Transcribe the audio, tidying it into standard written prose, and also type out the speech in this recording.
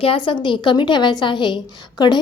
Gas अगदी कमी ठेवायचा आहे. कढई.